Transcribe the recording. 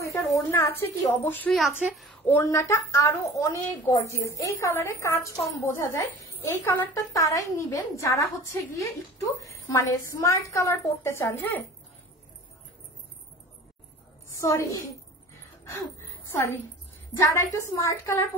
এটার ওড়না আছে কি? অবশ্যই আছে। ওড়নাটা আরো অনেক গর্জিয়াস। এই কালারে কাজ কম বোঝা যায়। এই কালারটা তারাই নিবেন যারা হচ্ছে গিয়ে একটু মানে স্মার্ট কালার পরতে চান। হ্যাঁ, সরি সরি, যারা একটু স্মার্ট কালার।